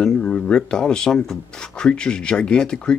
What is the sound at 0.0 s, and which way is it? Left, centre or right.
Speech, centre.